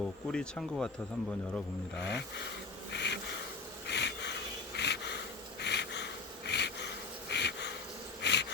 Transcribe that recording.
꿀이 찬 것 같아서 한번 열어봅니다.